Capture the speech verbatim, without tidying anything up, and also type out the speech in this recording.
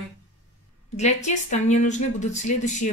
Для теста мне нужны будут следующие